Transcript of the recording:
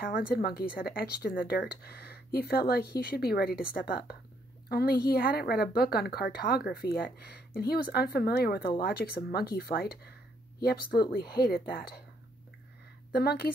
Talented monkeys had etched in the dirt, he felt like he should be ready to step up. Only he hadn't read a book on cartography yet, and he was unfamiliar with the logics of monkey flight. He absolutely hated that. The monkeys